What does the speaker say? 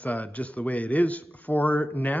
Just the way it is for now.